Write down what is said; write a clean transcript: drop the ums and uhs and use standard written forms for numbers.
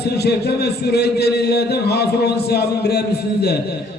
Şerif'ten ve Sure-i Celile'den hasıl olan sevabın birer mislinizle.